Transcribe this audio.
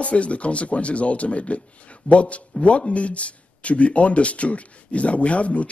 Face the consequences ultimately. But what needs to be understood is that we have no